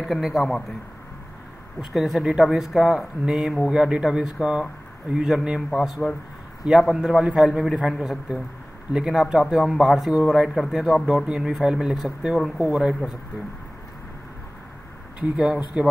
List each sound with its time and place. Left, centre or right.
0.0 s a man's voice: centre
1.8 s a man's voice: centre
15.1 s speech: centre